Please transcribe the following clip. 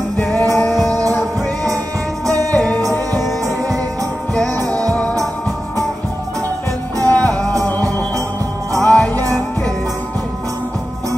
And everything, yeah. And now I am king.